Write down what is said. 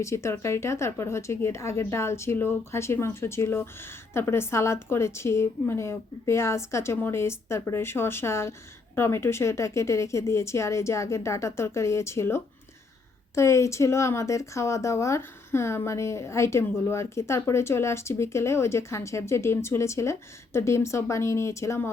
তরকারিটা, তারপর হচ্ছে গিয়ে আগের ডাল ছিল, খাসির মাংস ছিল, তারপরে সালাদ করেছি, মানে পেঁয়াজ, কাঁচামরিচ, তারপরে শসা, টমেটো সেটা কেটে রেখে দিয়েছি। আর এই যে আগের ডাটার তরকারি ছিল। তো এই ছিল আমাদের খাওয়া দাওয়ার মানে আইটেমগুলো আর কি। তারপরে চলে আসছি বিকেলে, ওই যে খান সাহেব যে ডিম ছুলেছিলেন, তো ডিম সব বানিয়ে নিয়েছিলাম।